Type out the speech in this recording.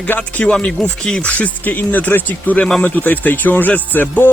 Zagadki, łamigłówki i wszystkie inne treści, które mamy tutaj w tej książeczce, bo